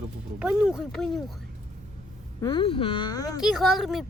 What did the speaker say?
Понюхай, понюхай. Угу. Який гарний.